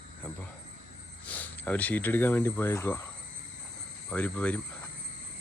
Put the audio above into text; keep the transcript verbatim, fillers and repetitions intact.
അപ്പോൾ അവർ ഷീറ്റ് എടുക്കാൻ വേണ്ടി പോയേക്കുവാ. അവരിപ്പോൾ വരും.